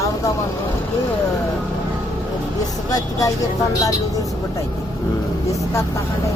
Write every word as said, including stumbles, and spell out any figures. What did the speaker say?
ಯಾವುದೋ ಒಂದು ಹುಡುಗಿ ಬಿಸ್ಕತ್ಗಾಗಿ ತಂದು ಅಲ್ಲಿ ಉದುರಿಸ್ಬಿಟ್ಟೈತಿ. ಬಿಸ್ಕತ್ ತಗೊಂಡೆ.